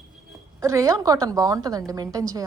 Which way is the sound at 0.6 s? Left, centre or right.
Centre.